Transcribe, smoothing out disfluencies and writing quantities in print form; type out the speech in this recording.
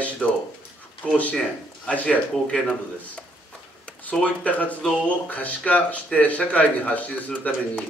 指導、復興支援、アジア後継などです。そういった活動を可視化して社会に発信するために。